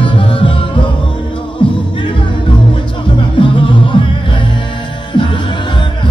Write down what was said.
Anybody know what we're talking about?